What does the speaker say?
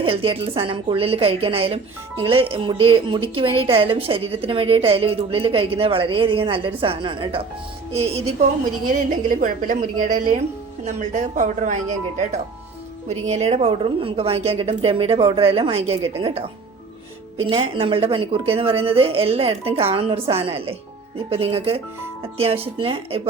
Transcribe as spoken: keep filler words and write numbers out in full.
Healthy ആയിട്ടുള്ള സാധനം നമുക്ക് ഉള്ളിൽ കഴിക്കാനായാലും നിങ്ങൾ മുടി മുടിക്ക് വേണ്ടിയിട്ടായാലും ശരീരത്തിന് വേണ്ടിയിട്ടായാലും ഇത് ഉള്ളിൽ കഴിക്കുന്നത് വളരെയധികം നല്ലൊരു സാധനമാണ് കേട്ടോ. ഈ ഇതിപ്പോൾ മുരിങ്ങയില ഇല്ലെങ്കിലും കുഴപ്പമില്ല, മുരിങ്ങയുടെ ഇലയും നമ്മളുടെ പൗഡർ വാങ്ങിക്കാൻ കിട്ടും കേട്ടോ. മുരിങ്ങയിലയുടെ പൗഡറും നമുക്ക് വാങ്ങിക്കാൻ കിട്ടും, ബ്രഹ്മിയുടെ പൗഡറെല്ലാം വാങ്ങിക്കാൻ കിട്ടും കേട്ടോ. പിന്നെ നമ്മളുടെ പനിക്കൂർക്ക എന്ന് പറയുന്നത് എല്ലായിടത്തും കാണുന്നൊരു സാധനമല്ലേ. ഇപ്പോൾ നിങ്ങൾക്ക് അത്യാവശ്യത്തിന് ഇപ്പോൾ.